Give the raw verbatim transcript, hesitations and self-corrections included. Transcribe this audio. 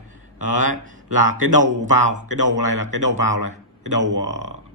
Đấy, là cái đầu vào, cái đầu này là cái đầu vào này, cái đầu.